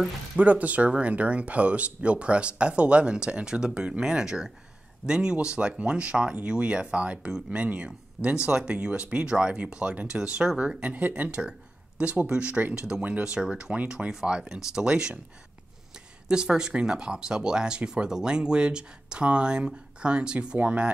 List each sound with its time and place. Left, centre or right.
0.4 s speech: right
16.3 s speech: centre